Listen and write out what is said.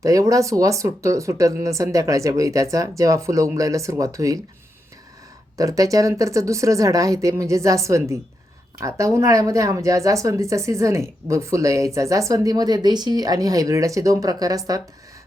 तर एवढा सुवास सुटल संध्याकाळच्या वेळी त्याचा, जेव्हा फुलं उमलायला सुरुवात होईल. तर त्याच्यानंतरचं दुसरं झाड आहे ते म्हणजे जास्वंदी. आता उन्हाळ्यामध्ये हा म्हणजे जास्वंदीचा सीझन आहे फुलं यायचा. जास्वंदीमध्ये देशी आणि हायब्रीड असे दोन प्रकार असतात.